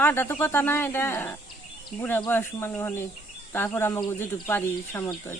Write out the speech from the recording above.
এটা তো কথা না, এটা বুড়া বয়স মানুষ অনেক, তারপর আমাকে যেটুকু পারি সামর্থ্য।